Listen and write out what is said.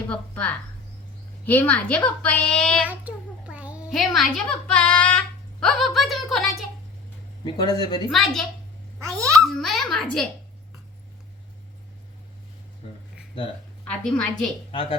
पप्पा, हे माझे पप्पा आहे. हे माझे पप्पा. ओ पप्पा, तुम्ही कोणाचे? मी कोणाचं आहे बरी? माझे. माझे. हं, धरा. आधी माझे. हा.